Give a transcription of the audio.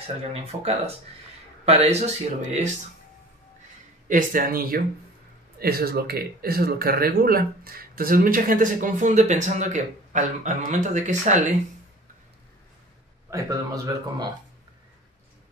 Salgan enfocadas. Para eso sirve esto. Este anillo, eso es lo que regula. Entonces mucha gente se confunde pensando que al momento de que sale, ahí podemos ver cómo.